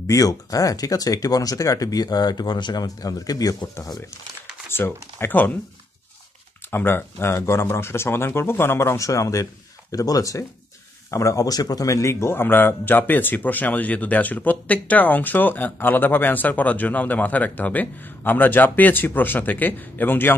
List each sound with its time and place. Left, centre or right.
0.0 s speech: left
4.6 s speech: left
6.7 s speech: left